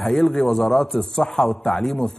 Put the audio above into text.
هيلغي وزارات الصحة والتعليم.